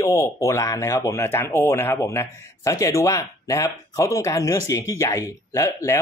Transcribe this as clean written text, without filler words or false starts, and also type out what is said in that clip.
โอโอลานนะครับผมนะอาจารย์โอนะครับผมนะสังเกตดูว่านะครับเขาต้องการเนื้อเสียงที่ใหญ่แล้ว